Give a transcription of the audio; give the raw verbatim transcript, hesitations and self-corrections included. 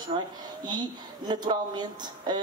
não é? E, naturalmente,